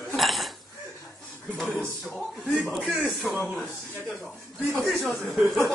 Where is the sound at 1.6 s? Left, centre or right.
Centre; by 4.7 s right.